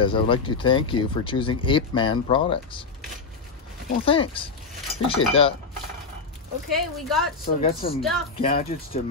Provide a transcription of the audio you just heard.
I would like to thank you for choosing Apeman products. Well, thanks. Appreciate that. Okay, we got some stuff. Gadgets to